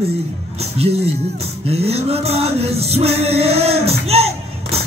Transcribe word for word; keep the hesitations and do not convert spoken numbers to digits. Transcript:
Yeah, everybody's swinging. Yeah.